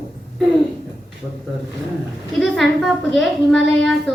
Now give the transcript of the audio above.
76. ಇದು ಸಣ್ಣ ಪಾಪುಗೆ ಹಿಮಾಲಯ.